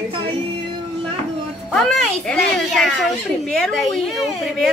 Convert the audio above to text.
Caiu lá do outro. Ô mãe, isso daí foi o primeiro.